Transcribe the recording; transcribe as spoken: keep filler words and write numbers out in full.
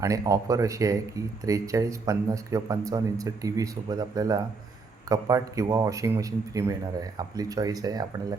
आणि ऑफर अशी आहे की त्रेचाळीस, पन्नास किंवा पंचावन्न इंच टी व्हीसोबत आपल्याला कपाट किंवा washing machine free मिळणार आहे. आपली चॉईस आहे, आपल्याला.